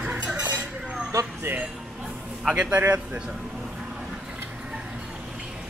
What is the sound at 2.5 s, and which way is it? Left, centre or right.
Speech, right.